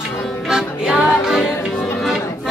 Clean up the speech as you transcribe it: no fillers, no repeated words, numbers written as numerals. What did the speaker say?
Já tě.